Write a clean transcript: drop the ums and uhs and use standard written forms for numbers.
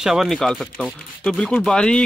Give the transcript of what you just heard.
Shower निकाल सकता हूँ। तो बिल्कुल बारीक।